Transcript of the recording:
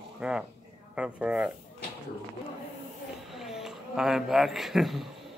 Yeah, I forgot. I am back.